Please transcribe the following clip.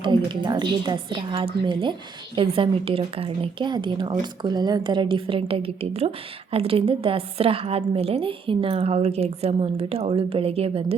ಆಗಿರಲಿಲ್ಲ. ಅವರಿಗೆ ದಸರಾ ಆದಮೇಲೆ ಎಕ್ಸಾಮ್ ಇಟ್ಟಿರೋ ಕಾರಣಕ್ಕೆ ಅದೇನೋ ಅವ್ರ ಸ್ಕೂಲಲ್ಲೇ ಒಂಥರ ಡಿಫ್ರೆಂಟಾಗಿ ಇಟ್ಟಿದ್ದರು. ಅದರಿಂದ ದಸರಾ ಆದಮೇಲೆ ಇನ್ನು ಅವ್ರಿಗೆ ಎಕ್ಸಾಮು ಅಂದ್ಬಿಟ್ಟು ಅವಳು ಬೆಳಗ್ಗೆ ಬಂದು.